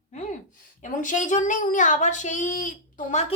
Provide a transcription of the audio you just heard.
এবং সেই জন্যেই উনি আবার সেই তোমাকে।